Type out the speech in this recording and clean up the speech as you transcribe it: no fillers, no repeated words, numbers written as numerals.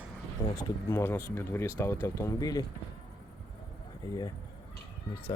Ось тут можна собі в дворі ставити автомобілі. Є місця.